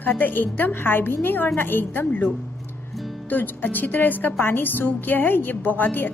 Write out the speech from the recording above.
था, एकदम हाई भी नहीं और ना एकदम लो। तो अच्छी तरह इसका पानी सूख गया है। ये बहुत ही।